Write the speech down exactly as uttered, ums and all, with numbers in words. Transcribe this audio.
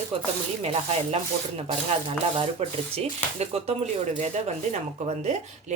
கொத்தமல்லி, மிளகாய் எல்லாம் போட்டிருந்தேன் பாருங்கள், அது நல்லா வறுபட்டுருச்சு. இந்த கொத்தமல்லியோட விதை வந்து நமக்கு வந்து.